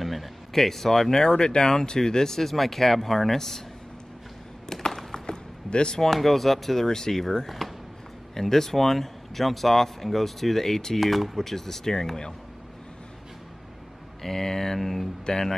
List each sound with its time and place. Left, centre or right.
0.0 s a sound: centre
0.5 s speech: centre
1.1 s speech: left
4.8 s a sound: left
5.7 s speech: left
5.9 s speech: centre
8.4 s speech: centre
11.0 s speech: centre; by 12.4 s left
14.3 s speech: centre
15.3 s speech: left